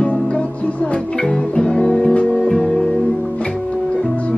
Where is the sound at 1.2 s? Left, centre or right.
Centre.